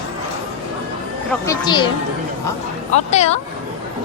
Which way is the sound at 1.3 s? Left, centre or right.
Centre.